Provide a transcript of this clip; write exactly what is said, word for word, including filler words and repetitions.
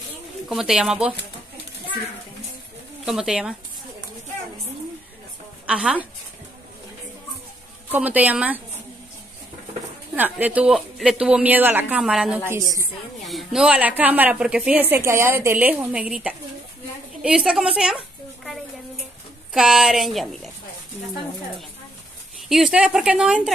¿Cómo te llamas vos? ¿Cómo te llamas? Ajá. ¿Cómo te llamas? No, le tuvo, le tuvo miedo a la cámara, no quiso. No, a la cámara, porque fíjese que allá desde lejos me grita. ¿Y usted cómo se llama? Karen Yamilet. Karen Yamilet. ¿Y ustedes por qué no entran?